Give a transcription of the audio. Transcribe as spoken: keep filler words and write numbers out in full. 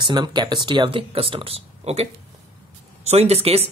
Maximum capacity of the customers. Okay, so in this case.